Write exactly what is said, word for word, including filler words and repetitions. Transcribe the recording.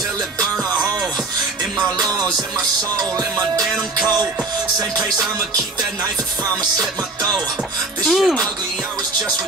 Till it burn a hole in my lungs, in my soul, in my denim coat. Same place I'ma keep that knife if I'ma slit my throat. This shit ugly, I was just with.